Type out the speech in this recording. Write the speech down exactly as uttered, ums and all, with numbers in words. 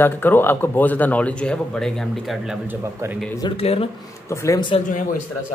जाकर करो, आपको बहुत ज़्यादा नॉलेज जो है वो बढ़ेगा M D cat level जब आप करेंगे। Is it clear ना? तो फ्लेम सेल जो है वो इस तरह से।